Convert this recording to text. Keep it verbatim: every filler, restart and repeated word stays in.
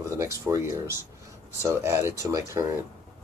Over the next four years. So added to my current.